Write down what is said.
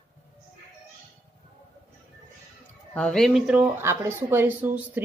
હવે મિત્રો, આપણે શું કરીશું? સ્ત્રી.